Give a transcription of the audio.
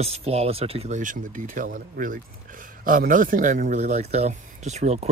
Just flawless articulation, the detail in it, really. Another thing that I didn't really like though, just real quick.